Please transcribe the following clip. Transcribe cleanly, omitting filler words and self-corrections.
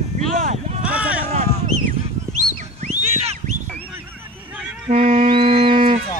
We won.